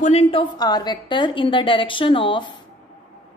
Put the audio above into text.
Component of r vector in the direction of